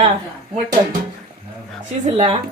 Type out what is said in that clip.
मटण शिजला.